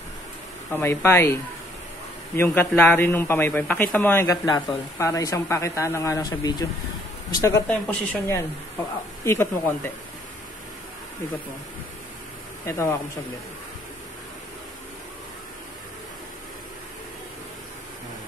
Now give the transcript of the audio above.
Pamaypay. Yung gatla rin ng pamaypay. Pakita mo nga yung gatla, tol. Para isang pakitaan na nga lang sa video. Basta gatla yung posisyon yan. Ikot mo konti. Ikot mo. Ito, hawak mo saglit.